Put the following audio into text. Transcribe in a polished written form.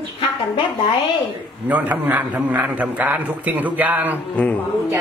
ฮักกันแบบใด ย้อนทำงาน ทำงาน ทำการทุกสิ่งทุกอย่าง รู้จั